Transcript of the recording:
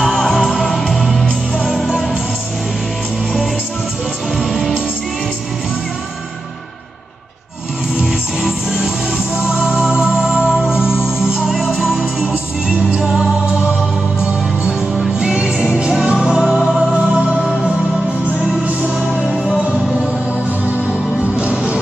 等待那时，挥手这场星星太阳。心思困惑，还要不停寻找，历经漂泊，最终山巅风暴。